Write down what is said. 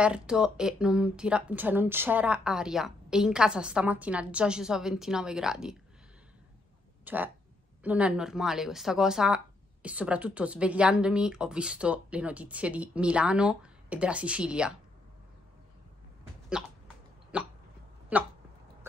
Aperto e non tira, cioè non c'era aria e in casa stamattina già ci sono 29 gradi. Cioè, non è normale questa cosa e soprattutto svegliandomi ho visto le notizie di Milano e della Sicilia. No, no, no.